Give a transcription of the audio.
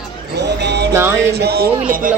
நான் இந்த கோவிலுக்குள்ளே.